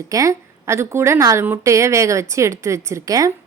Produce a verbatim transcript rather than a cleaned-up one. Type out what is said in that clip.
அது கூட நாலு முட்டையை வேக வச்சு எடுத்து வச்சுருக்கேன்.